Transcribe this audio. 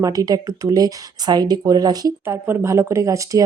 মাটিটা একটু তুলে সাইডে করে রাখি। তারপর ভালো করে গাছটি।